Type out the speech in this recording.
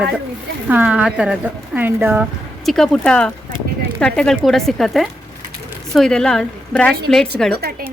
ಹಾಂ, ಆ ಥರದ್ದು. ಆ್ಯಂಡ್ ಚಿಕ್ಕ ಪುಟ್ಟ ತಟ್ಟೆಗಳು ಕೂಡ ಸಿಕ್ಕತ್ತೆ. ಸೊ ಇದೆಲ್ಲ ಬ್ರಾಸ್ ಪ್ಲೇಟ್ಸ್ಗಳು.